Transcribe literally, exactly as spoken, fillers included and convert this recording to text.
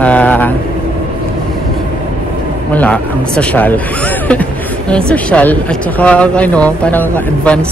Uh, wala, ang social. Ang social at saka ano, parang advanced.